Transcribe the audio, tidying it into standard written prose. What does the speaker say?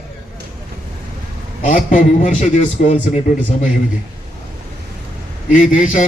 ఆత్మ విమర్శ చేసుకోవాల్సినటువంటి సమయం ఇది. ఈ దేశాన్ని.